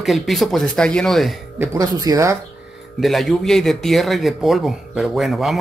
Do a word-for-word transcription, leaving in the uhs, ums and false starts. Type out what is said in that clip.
Que el piso pues está lleno de, de pura suciedad, de la lluvia y de tierra y de polvo. Pero bueno, vamos.